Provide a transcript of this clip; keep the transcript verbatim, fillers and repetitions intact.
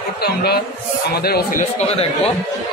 আমরা আমাদের অসিলোস্কোপে দেখব।